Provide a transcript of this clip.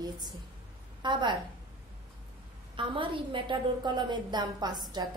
দিয়েছে। আবার আমার এই ম্যাটাডোর কলমের দাম 5 টাকা।